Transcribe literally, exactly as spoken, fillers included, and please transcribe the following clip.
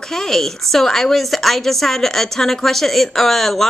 Okay, so I was, I just had a ton of questions, a lot.